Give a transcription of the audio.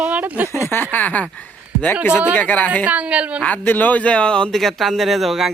দেখ পিছের দিকে একে রাখে। হাত দিল ওই যে অন্তিকে টান দিয়ে নিয়ে যাবো।